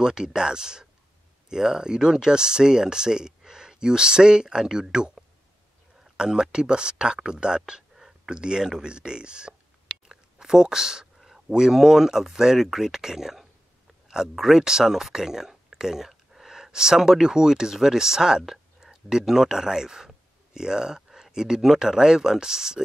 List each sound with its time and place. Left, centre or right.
0.0 s speech: centre
14.0 s a sound: centre
14.3 s speech: centre
18.4 s whispering: centre
18.9 s speech: centre